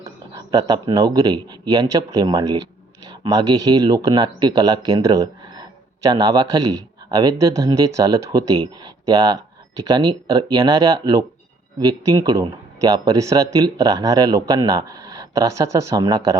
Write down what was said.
प्रताप नवगिरे यांच्यापुढे मांडले. मागे हे लोकनाट्य कला केंद्रच्या नावाखाली अवैध धंदे चालत होते. त्या ठिकाणी येणाऱ्या व्यक्तींकडून त्या परिसरातील राहणाऱ्या लोकांना त्रासाचा सामना करावा.